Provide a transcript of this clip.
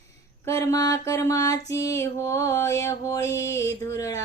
कर्मा कर्माची होय होळी धुरळा.